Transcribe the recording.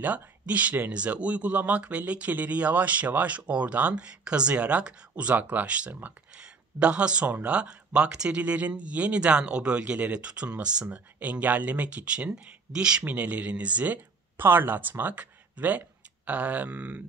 Dişlerinize uygulamak ve lekeleri yavaş yavaş oradan kazıyarak uzaklaştırmak. Daha sonra bakterilerin yeniden o bölgelere tutunmasını engellemek için diş minelerinizi parlatmak ve